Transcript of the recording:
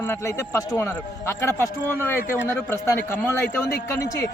ఉన్నట్లయితే first owner, అక్కడ first owner అయితే ఉన్నారు. ప్రస్తుతానికి ఖమ్మంలో అయితే ఉంది. ఇక్కడ నుంచి